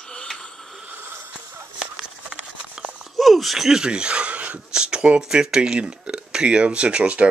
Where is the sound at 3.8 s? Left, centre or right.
Centre.